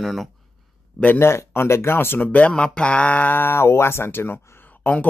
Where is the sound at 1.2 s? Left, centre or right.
Left.